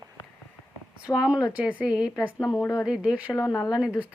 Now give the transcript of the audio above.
స్వాములు వచ్చేసి ప్రశ్న మూడోది, దీక్షలో నల్లని దుస్తులు.